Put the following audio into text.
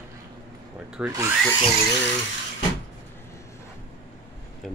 My Cretan's sitting over there. And